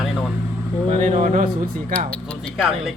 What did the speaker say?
แน่นอน มาแน่นอนเนาะ049 049นี่เลข